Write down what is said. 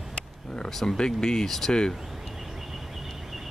There are some big bees too.